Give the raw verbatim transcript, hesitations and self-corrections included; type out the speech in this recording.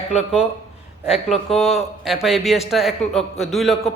এক লক্ষ এক লক্ষ এফআই এবিএসটা এক লক্ষ দুই লক্ষ।